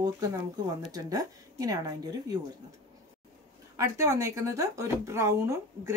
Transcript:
Work നമുക്ക് വന്നിട്ടുണ്ട്. ഇങ്ങനെയാണ് അതിന്റെ ഒരു വ്യൂ വരുന്നത്. അടുത്ത് വന്നേക്കുന്നത് ഒരു ബ്രൗണും.